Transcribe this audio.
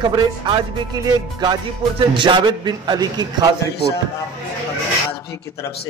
खबरें आज भी के लिए गाजीपुर से जावेद बिन अली की खास रिपोर्ट। आपको खबरें आज भी की तरफ से।